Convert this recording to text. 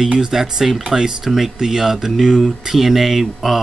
They used that same place to make the new TNA